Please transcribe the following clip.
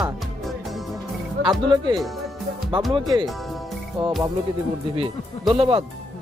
আব্দুল্লাহকে? বাবলুকে? ও, বাবলুকে দিয়ে ভোট দিবি। ধন্যবাদ।